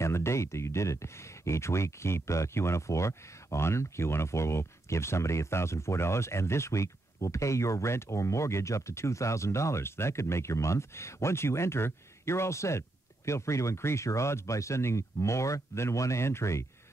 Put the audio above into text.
And the date that you did it. Each week, keep Q104 on. Q104 will give somebody $1,004, and this week will pay your rent or mortgage up to $2,000. That could make your month. Once you enter, you're all set. Feel free to increase your odds by sending more than one entry.